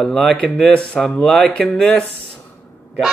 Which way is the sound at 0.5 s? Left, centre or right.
Left.